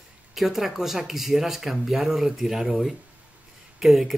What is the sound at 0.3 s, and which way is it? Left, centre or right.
Speech, centre.